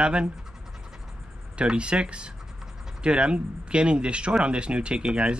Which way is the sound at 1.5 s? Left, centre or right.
Right.